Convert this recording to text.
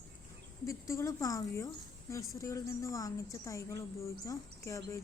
വിത്തുകൾ പാകിയോ നഴ്സറികളിൽ നിന്ന് വാങ്ങിച്ച തൈകൾ ഉപയോഗിച്ചോ ക്യാബേജ്.